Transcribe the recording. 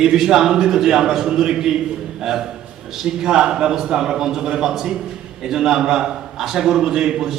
এই বিষয়ে আনন্দিত যে আমরা সুন্দর একটি শিক্ষা ব্যবস্থা আমরা পঞ্চগড়ে পাচ্ছি। এজন্য আমরা আশা করব যে এই।